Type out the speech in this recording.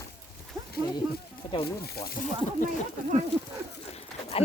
เขาเจ้าลืมก่อน